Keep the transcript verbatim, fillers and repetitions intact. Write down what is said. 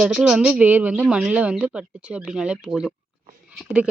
இடத்துல வந்து வேர் வந்து மண்ணில் வந்து பட்டுச்சு அப்படின்னாலே போதும். இதுக்கு.